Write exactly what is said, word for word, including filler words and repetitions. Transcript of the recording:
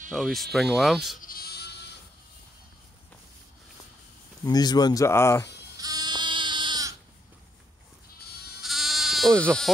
Little wee spring lambs. And these ones are... Oh, there's a